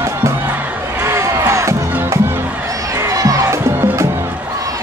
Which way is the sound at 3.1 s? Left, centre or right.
Right.